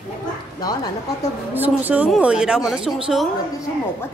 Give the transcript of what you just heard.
Đó là nó có cái sung sướng, người gì đâu mà nó sung sướng. Cái số 1.